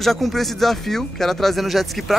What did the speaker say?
Já cumpri esse desafio, que era trazendo o jet ski pra